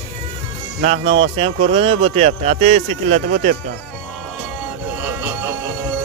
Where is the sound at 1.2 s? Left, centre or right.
Right.